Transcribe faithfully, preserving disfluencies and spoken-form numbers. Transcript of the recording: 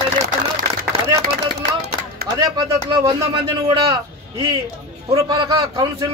చేస్తున్నాం. అదే పద్ధతిలో అదే పద్ధతిలో వంద మందిని కూడా ఈ పురపాలక కౌన్సిల్.